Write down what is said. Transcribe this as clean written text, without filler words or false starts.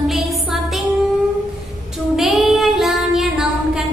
Place or thing. Today I learn a noun can.